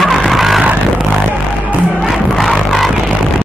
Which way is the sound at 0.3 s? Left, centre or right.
Centre.